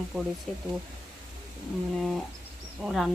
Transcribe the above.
পড়েছে, তো মানে রান্না।